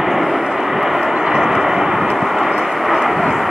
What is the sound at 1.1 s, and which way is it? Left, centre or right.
Vehicle, right.